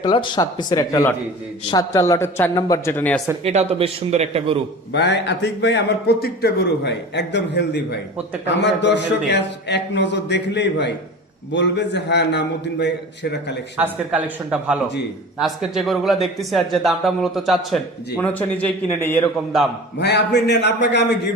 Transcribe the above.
লট, 7 পিসের একটা লট। জি। 7টা লটের 4 নম্বর যেটা নিয়ে আসছেন, এটাও তো বেশ সুন্দর একটা গরু। ভাই আতিক ভাই, আমার প্রত্যেকটা গরু ভাই একদম হেলদি ভাই। আমার প্রত্যেকটা গরু একদম দর্শক healthy। এক নজর দেখলেই ভাই বলবে যে হ্যাঁ, নামুদ্দিন ভাই সেরা কালেকশন। আজকের কালেকশনটা ভালো। জি। আজকের যে গরুগুলো দেখতেছি আর যে দামটা মূলত চাচ্ছেন, মনে হচ্ছে নিজেই কিনে নেই এরকম দাম। ভাই আপনি নেন, আপনাকে আমি।